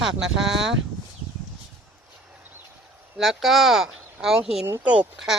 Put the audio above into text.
ผักนะคะ แล้วก็เอาหินกลบค่ะ